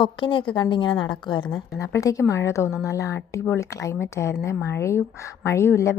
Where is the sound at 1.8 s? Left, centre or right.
Left.